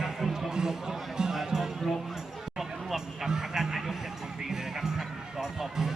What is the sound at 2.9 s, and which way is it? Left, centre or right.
Music, centre.